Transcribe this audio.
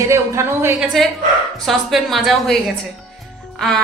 ঝেড়ে উঠানো হয়ে গেছে, সসপ্যান মাজাও হয়ে গেছে। আর